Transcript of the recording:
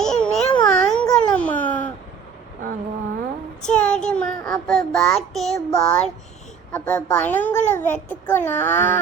எதுவுமே வாங்கலம்மா. வாங்குவோம். சரிம்மா, அப்போ பாட்டு பால், அப்போ பழங்களை வெத்துக்கலாம்.